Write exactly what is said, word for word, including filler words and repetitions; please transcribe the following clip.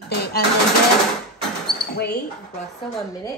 They, and they get, wait, Russell, one minute.